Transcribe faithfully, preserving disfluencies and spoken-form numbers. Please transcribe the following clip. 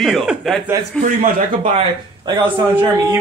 Deal. That, that's pretty much, I could buy, like I was telling Jeremy,